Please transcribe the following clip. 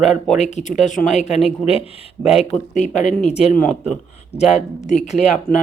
ঘোরার পরে কিছুটা সময় এখানে ঘুরে ব্যয় করতেই পারেন নিজের মতো, যা দেখলে আপনার।